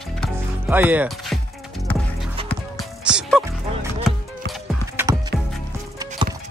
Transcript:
Oh yeah.